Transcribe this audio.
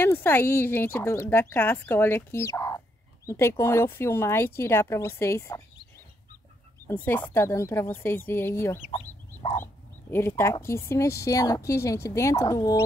Querendo sair, gente, da casca, olha aqui. Não tem como eu filmar e tirar pra vocês. Não sei se tá dando pra vocês verem aí, ó. Ele tá aqui se mexendo aqui, gente, dentro do ovo.